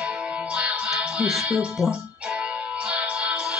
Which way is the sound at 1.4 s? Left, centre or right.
Centre.